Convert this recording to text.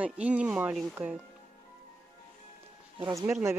И не маленькая. Размер, наверное,